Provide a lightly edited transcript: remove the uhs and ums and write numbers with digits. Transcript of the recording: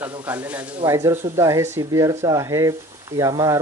अजून काढले नाही. अजून वायझर सुद्धा आहे, CBRचा आहे, यामा.